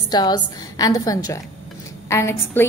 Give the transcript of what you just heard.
Protistas and the fungi, and explain.